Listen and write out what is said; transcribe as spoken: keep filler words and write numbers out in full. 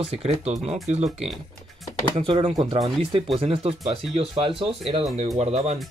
Secretos, ¿no? Que es lo que... Pues Han Solo era un contrabandista y pues en estos pasillos falsos era donde guardaban.